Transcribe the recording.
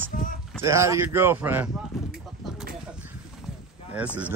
Say hi to your girlfriend. This is